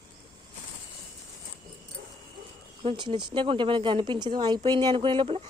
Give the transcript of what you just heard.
కొంచెం చిన్న చిన్నగా ఉంటే మనకు కనిపించదు. అయిపోయింది అనుకునే లోపల.